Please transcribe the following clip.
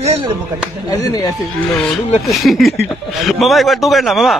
ऐसे नहीं, ऐसे। मामा एक बार तू करना मामा।